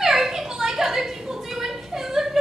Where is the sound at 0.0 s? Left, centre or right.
Centre.